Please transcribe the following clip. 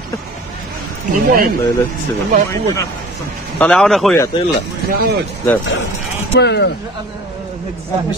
الله يلا تسلم. الله يقويك. الله يعاون أخويا، يلا. لا.